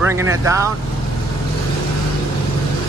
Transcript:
Bringing it down.